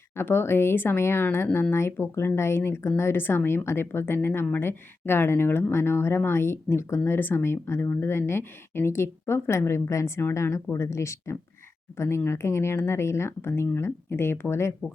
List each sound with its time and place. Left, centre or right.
0.2 s speech: left
4.0 s speech: left